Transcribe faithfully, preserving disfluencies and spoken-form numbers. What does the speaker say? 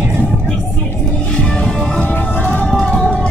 This is